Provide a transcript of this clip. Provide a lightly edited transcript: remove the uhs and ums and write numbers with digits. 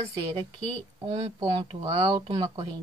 Fazer aqui um ponto alto, uma corrente.